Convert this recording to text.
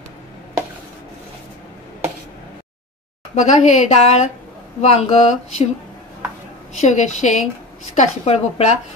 बघा हे डाळ, वांग, शेवग्याची शेंग, काशीफळ, भोपळा.